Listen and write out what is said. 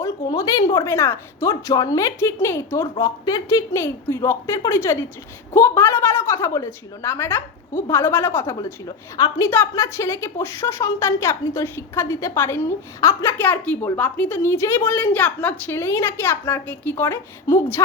কোনোদিন ভরবে না। তোর জন্মের ঠিক নেই, তোর রক্তের ঠিক নেই, তুই রক্তের পরিচয় দিচ্ছিস। খুব ভালো ভালো কথা বলেছিল না ম্যাডাম? খুব ভালো ভালো কথা বলেছিল। আপনি তো আপনার ছেলেকে, পোষ্য সন্তানকে আপনি তো শিক্ষা দিতে পারেননি, আপনাকে আর কি বলবো? আপনি তো নিজেই বললেন যে আপনার ছেলেই নাকি আপনাকে কি করে মুখ।